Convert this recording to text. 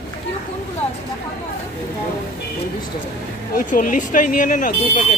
ওই 40টাই নিয়ে নে না, দু প্যাকেট।